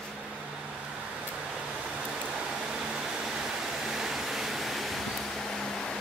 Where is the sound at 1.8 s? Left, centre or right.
Centre.